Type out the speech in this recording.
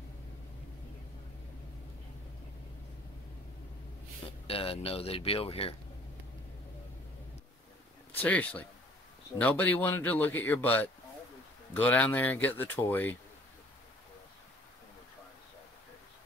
No, they'd be over here. Seriously. Nobody wanted to look at your butt. Go down there and get the toy.